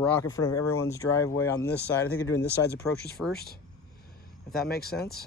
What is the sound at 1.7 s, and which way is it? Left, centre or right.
Speech, left.